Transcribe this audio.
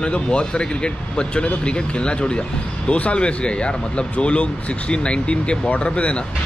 तो बहुत सारे क्रिकेट बच्चों ने तो क्रिकेट खेलना छोड़ दिया, 2 साल वेस्ट गए यार। मतलब जो लोग 16-19 के बॉर्डर पे थे ना।